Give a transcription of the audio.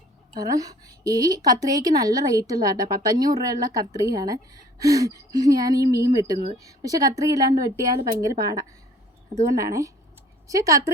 കാരണം ഈ കത്രികയ്ക്ക് നല്ല റേറ്റുള്ള കേട്ടോ, 500 രൂപയുള്ള കത്രികയാണ് ഞാൻ ഈ മീൻ വെട്ടുന്നത്. പക്ഷേ കത്രിക ഇല്ലാണ്ട് വെട്ടിയാൽ ഭയങ്കര പാടാണ്, അതുകൊണ്ടാണേ. പക്ഷേ കത്രിക.